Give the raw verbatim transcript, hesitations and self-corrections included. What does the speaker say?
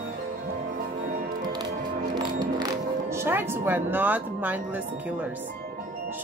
Sharks were not mindless killers.